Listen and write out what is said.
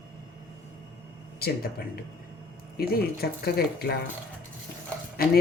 చింతపండు. ఇది చక్కగా ఇట్లా అన్ని.